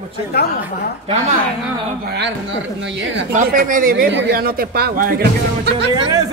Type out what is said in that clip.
Cama, no, va a pagar, no llega. Papi me debe porque ya no te pago. Vaya, creo que la mochila.